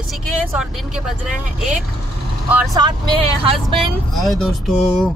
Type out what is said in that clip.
ऋषिकेश और दिन के बज रहे हैं 1 और साथ में है हस्बैंड। हाय दोस्तों।